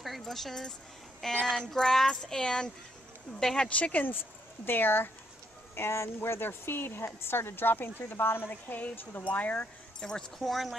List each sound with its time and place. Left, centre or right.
0.2 s speech: centre
3.7 s speech: left
4.6 s speech: left
5.8 s speech: left
9.9 s speech: centre
10.4 s speech: centre